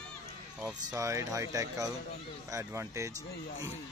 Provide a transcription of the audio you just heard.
Offside, high tackle, advantage.